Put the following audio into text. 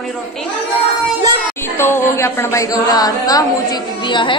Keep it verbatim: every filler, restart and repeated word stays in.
रोटी तो हो गया अपना भाई गौरा आरता मुझे दिया है।